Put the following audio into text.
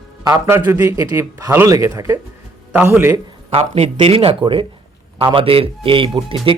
আপনার যদি এটি ভালো লেগে থাকে তাহলে আপনি দেরি না করে আমাদের এই বুটটি।